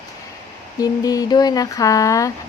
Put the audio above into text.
ยินดีด้วยนะคะ